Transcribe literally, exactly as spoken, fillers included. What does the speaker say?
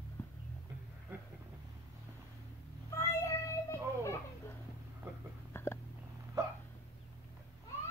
Fire in the Oh.